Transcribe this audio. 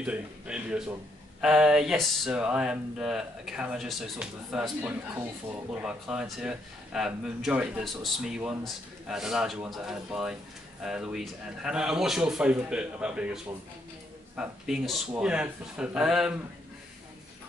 Do at Indigo Swan? Yes, so I am the account manager, so sort of the first point of call for all of our clients here. Majority of the sort of SME ones, the larger ones are handled by Louise and Hannah. And what's your favourite bit about being a swan? About being a swan? Yeah, what's your favourite part?